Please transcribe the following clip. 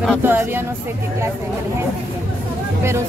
Pero todavía no sé qué clase de emergencia. Pero